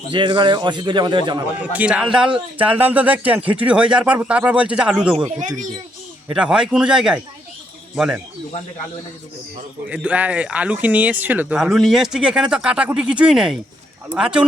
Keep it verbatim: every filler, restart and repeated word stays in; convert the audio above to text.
যে এবারে অসুবিধা হলে আমাদের জানাবো। কি চাল ডাল চাল ডাল তো দেখছেন, খিচুড়ি হয়ে যাওয়ার পর তারপর বলছে যে আলু দেবো খিচুড়িতে। এটা হয় কোনো জায়গায় বলেন? এ, দু- আ, আলু কি নিয়ে এসেছিল তো? আলু নিয়ে এসছি কি, এখানে তো কাটাকুটি কিছুই নেই। আচ্ছা।